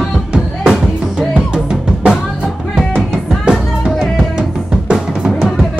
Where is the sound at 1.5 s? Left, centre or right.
Centre.